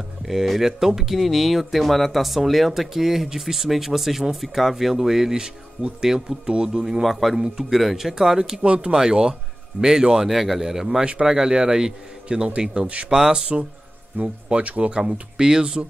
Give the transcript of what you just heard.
Ele é tão pequenininho, tem uma natação lenta que dificilmente vocês vão ficar vendo eles o tempo todo em um aquário muito grande. É claro que quanto maior, melhor, né, galera? Mas pra galera aí que não tem tanto espaço, não pode colocar muito peso.